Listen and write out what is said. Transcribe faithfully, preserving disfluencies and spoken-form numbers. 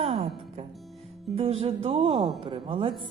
Дуже добре, молодці.